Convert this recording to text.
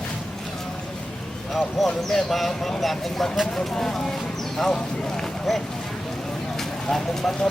เอาพ่อหรือแม่มากราบเป็นบรรพบุรุษ เอา เฮ้ย กราบเป็นบรรพ